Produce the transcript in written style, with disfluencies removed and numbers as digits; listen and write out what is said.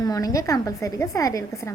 మార్నింగే కంపల్సరీగా శారీరక శ్రమ.